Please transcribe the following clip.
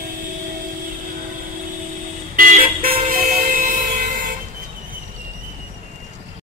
(no speech)